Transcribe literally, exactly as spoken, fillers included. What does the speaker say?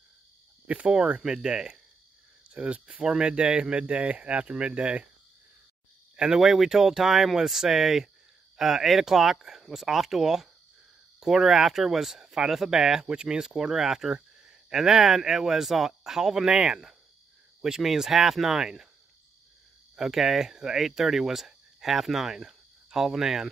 Before midday. So it was before midday, midday, after midday. And the way we told time was, say, uh, eight o'clock was acht Uhr, quarter after was viertel vorbei, which means quarter after. And then it was uh, half nine, which means half nine. Okay, so eight thirty was half nine, half nine.